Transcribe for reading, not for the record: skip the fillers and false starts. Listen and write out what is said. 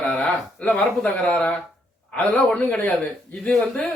இல்ல வரப்பு தகராறா? அதெல்லாம் ஒண்ணும் கிடையாது. இது வந்து